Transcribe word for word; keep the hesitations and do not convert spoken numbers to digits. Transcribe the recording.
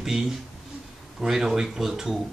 B greater or equal to.